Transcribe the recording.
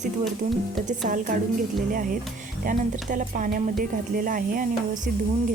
वरतून त्याचे साल काढून घेतलेले आहेत. त्यानंतर त्याला पाण्यामध्ये घातलेलं आहे आणि व्यवस्थित धुवून.